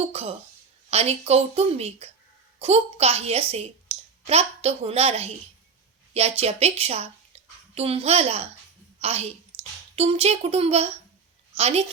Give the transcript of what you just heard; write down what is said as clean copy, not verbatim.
सुख आणि कौटुंबिक खूप काही असे प्राप्त होणार आहे याची अपेक्षा तुम्हाला आहे. तुमचे कुटुंब आणि.